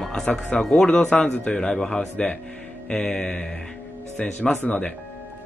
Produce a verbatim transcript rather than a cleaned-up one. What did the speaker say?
浅草ゴールドサウンズというライブハウスで、えー、出演しますので。